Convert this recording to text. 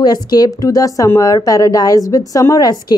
Escape to the summer paradise with Summerscape.